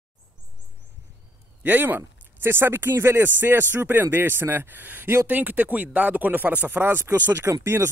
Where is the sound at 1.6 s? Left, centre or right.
Right.